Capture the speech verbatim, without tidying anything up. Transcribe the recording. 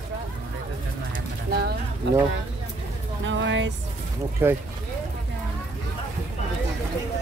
No. No. Okay. No worries. Okay.